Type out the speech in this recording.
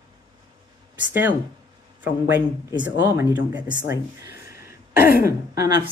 Still, from when he's at home and he don't get the sleep. And I've